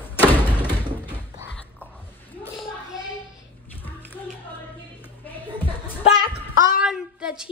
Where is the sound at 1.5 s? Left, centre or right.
Centre.